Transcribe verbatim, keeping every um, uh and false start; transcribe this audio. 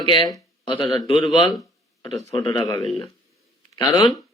অতটা দুর্বল, অত ছোটটা পাবেন না, কারণ।